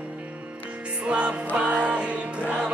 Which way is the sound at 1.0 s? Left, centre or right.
Right.